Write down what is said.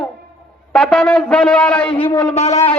তাতানাজ্জালু আলাইহিমুল।